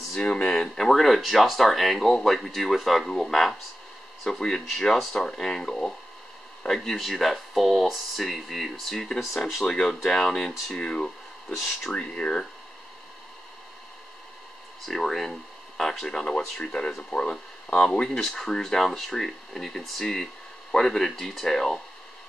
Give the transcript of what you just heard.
Zoom in, and we're going to adjust our angle like we do with Google Maps. So if we adjust our angle, that gives you that full city view. So you can essentially go down into the street here. See, we're in, I actually don't know what street that is in Portland, but we can just cruise down the street and you can see quite a bit of detail.